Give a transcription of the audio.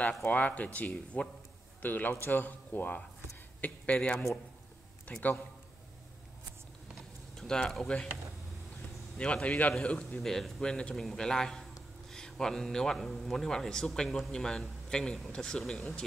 Đã có cử chỉ vuốt từ launcher của Xperia 1 thành công. Chúng ta ok. Nếu bạn thấy video thì hữu ích thì để quên cho mình một cái like. Nếu bạn muốn thì bạn có thể sub kênh luôn, nhưng mà kênh mình cũng thật sự mình cũng chỉ.